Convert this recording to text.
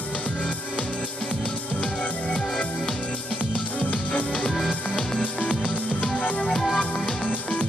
(no speech)